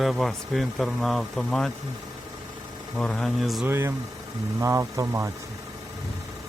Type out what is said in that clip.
Треба спринтер на автоматі. Організуємо на автоматі.